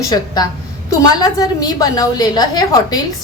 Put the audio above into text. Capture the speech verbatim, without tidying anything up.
शकता. तुम्हाला जर मी बनवलेलं हे हॉटेल.